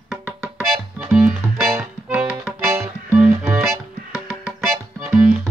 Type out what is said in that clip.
(no speech)